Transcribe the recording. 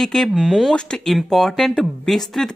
के most important विस्तृत।